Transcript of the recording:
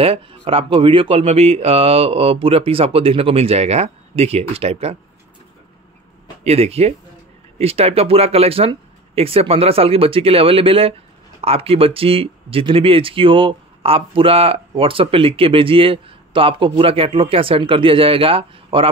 है और आपको वीडियो कॉल में भी पूरा पीस आपको देखने को मिल जाएगा। देखिए इस टाइप का, ये देखिए इस टाइप का पूरा कलेक्शन 1 से 15 साल की बच्ची के लिए अवेलेबल है। आपकी बच्ची जितनी भी एज की हो, आप पूरा व्हाट्सएप पे लिख के भेजिए तो आपको पूरा कैटलॉग क्या सेंड कर दिया जाएगा और आप।